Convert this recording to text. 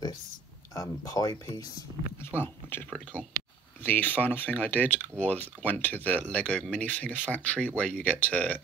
This pie piece as well, which is pretty cool. The final thing I did was went to the Lego minifigure factory, where you get to